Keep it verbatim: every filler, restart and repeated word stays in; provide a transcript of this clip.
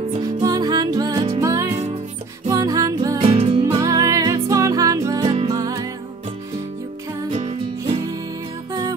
one hundred miles, one hundred miles, one hundred miles. You can hear the